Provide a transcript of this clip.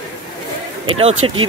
এটা হচ্ছে।